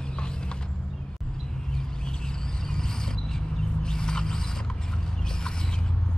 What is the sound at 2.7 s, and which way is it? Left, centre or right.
Mechanisms, centre.